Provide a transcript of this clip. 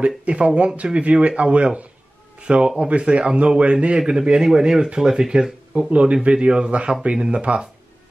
If I want to review it, I will. So obviously I'm nowhere near going to be anywhere near as prolific as uploading videos as I have been in the past.